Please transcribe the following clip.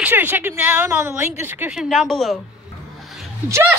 Make sure to check him down on the link description down below. Just